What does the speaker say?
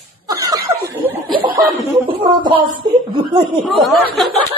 Prutas. Gulay.